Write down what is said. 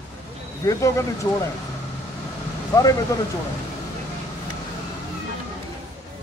वेदों का निचोड़ है, सारे वेदों का निचोड़ है।